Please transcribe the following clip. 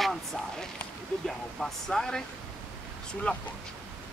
Avanzare e dobbiamo passare sull'appoggio.